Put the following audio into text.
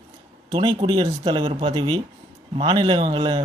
துணை குடியரசுத் தலைவர் பதவி மாநிலங்களை.